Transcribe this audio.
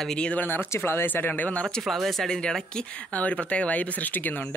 വിരി ഇതുപോലെ നിറച്ച് ഫ്ലവേഴ്സായിട്ട് കണ്ടു. ഇവ നിറച്ച് ഫ്ലവേഴ്സായിട്ട് ഇതിന്റെ ഇടയ്ക്ക് ഒരു പ്രത്യേക വൈബ് സൃഷ്ടിക്കുന്നുണ്ട്.